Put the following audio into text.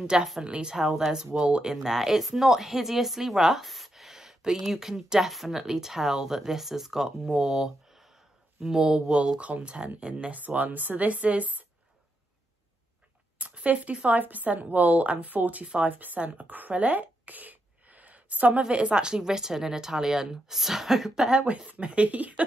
Definitely tell there's wool in there. It's not hideously rough, but you can definitely tell that this has got more wool content in this one. So this is 55% wool and 45% acrylic. Some of it is actually written in Italian, so bear with me.